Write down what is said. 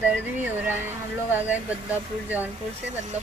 दर्द भी हो रहा है। हम लोग आ गए बदलापुर, जौनपुर से बदलापुर।